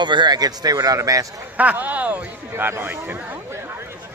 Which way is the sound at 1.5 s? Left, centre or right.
Right.